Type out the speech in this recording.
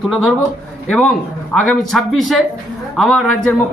তুলে ধরব এবং আগামী 26শে আমার রাজ্যের।